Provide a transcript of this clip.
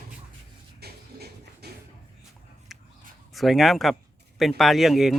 สวยงามครับ เป็นปลาเลี้ยงเอง